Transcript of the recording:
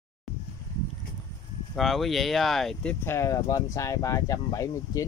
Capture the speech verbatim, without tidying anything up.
Rồi quý vị ơi, tiếp theo là bonsai ba trăm bảy mươi chín.